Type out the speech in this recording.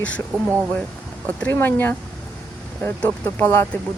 Умови отримання, тобто палати будуть.